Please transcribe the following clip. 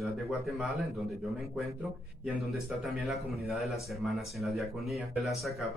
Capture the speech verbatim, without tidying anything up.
De Guatemala, en donde yo me encuentro y en donde está también la comunidad de las hermanas en la diaconía. De la Zacapa.